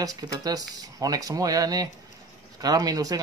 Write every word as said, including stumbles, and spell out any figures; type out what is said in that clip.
Kita tes connect semua ya ini. Sekarang minusnya.